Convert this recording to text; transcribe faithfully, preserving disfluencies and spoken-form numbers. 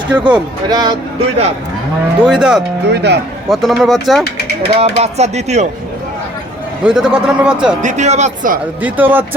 কিরকম? এটা দুই দাঁত। দুই দাঁত। দুই দাঁত। কত নম্বর বাচ্চা? এটা বাচ্চা দ্বিতীয়। দুই দাঁতে কত নম্বর বাচ্চা? দ্বিতীয় বাচ্চা। আর দ্বিতীয় বাচ্চা।